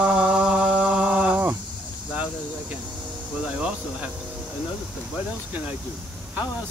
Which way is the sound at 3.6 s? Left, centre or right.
Centre.